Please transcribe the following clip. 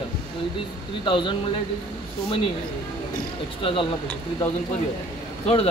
So it is 3,000 म्हणल्यार it is so many extra जाल ना पयशे, 3,000 पर इयर चड जाले.